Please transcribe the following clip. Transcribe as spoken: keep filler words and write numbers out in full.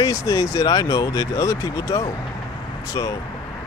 Things that I know that other people don't. So.